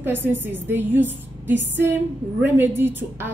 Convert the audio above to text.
Persons is they use the same remedy to.